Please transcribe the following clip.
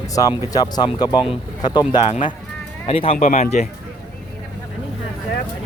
សំកញ្ចប់សំកបងข้าวต้มด่างนะ อันนี้ทองประมาณเจ อันนี้ 50.